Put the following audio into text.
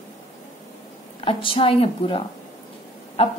अच्छा या बुरा।